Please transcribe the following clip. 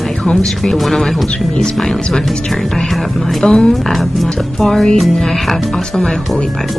My home screen, the one on my home screen, he's smiling, is when he's turned. I have my phone, I have my Safari, and then I have also my Holy Bible.